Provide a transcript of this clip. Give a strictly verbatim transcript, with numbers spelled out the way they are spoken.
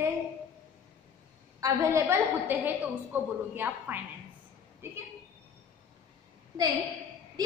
Available होते हैं तो उसको बोलोगे आप फाइनेंस, ठीक है। Then.